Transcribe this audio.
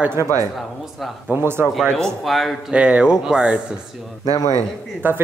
Né, pai? Vamos mostrar. Vamos mostrar o quarto. É o quarto. É, o quarto. Senhora. Né, mãe? Tá.